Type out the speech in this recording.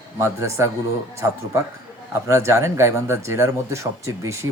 মাদ্রাসাগুলো ছাত্র পাক। আপনারা জানেন গাইবান্ধা জেলার মধ্যে সবচেয়ে বেশি